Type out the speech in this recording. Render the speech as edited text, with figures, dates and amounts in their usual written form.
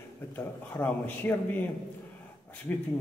Это храмы Сербии, святыни.